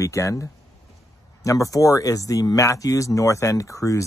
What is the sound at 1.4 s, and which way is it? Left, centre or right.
Speech, left.